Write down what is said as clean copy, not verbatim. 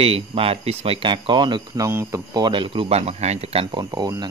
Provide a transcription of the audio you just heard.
បាទពីសមីការកនៅក្នុងទំព័រដែលលោកគ្រូបានបង្ហាញទៅកាន់បងប្អូននឹង។